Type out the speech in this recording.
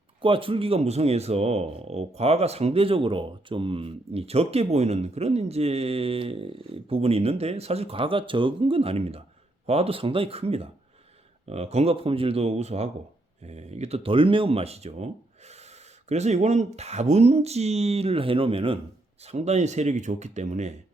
잎과 줄기가 무성해서 과가 상대적으로 좀 적게 보이는 그런 이제 부분이 있는데 사실 과가 적은 건 아닙니다. 과도 상당히 큽니다. 건강 품질도 우수하고 이게 또 덜 매운 맛이죠. 그래서 이거는 다분지를 해놓으면은 상당히 세력이 좋기 때문에.